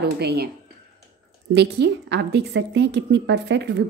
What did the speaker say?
हो गई हैं। देखिए, आप देख सकते हैं कितनी परफेक्ट।